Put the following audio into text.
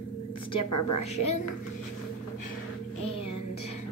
Let's dip our brush in and